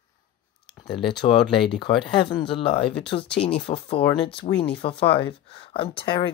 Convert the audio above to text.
The little old lady cried, "Heavens alive, it was teeny for four and it's weeny for five. I'm tearing